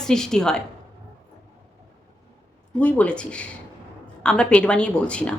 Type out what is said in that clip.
সৃষ্টি হয়। তুই বলেছিস, আমরা পেট বানিয়ে বলছি না।